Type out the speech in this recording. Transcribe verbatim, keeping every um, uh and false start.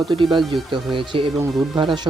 কতটি বাস যুক্ত হয়েছে এবং রুট ভাড়া।